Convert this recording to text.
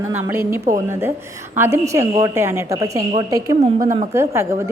നമ്മൾ ഇനി പോകുന്നത് ആദ്യം ചെങ്കോട്ടയാണ് കേട്ടോ. അപ്പോൾ ചെങ്കോട്ടയ്ക്ക് മുമ്പ് നമുക്ക് ഭഗവതി